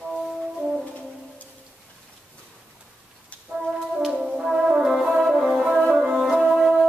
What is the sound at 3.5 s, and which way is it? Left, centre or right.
Brass instrument, centre.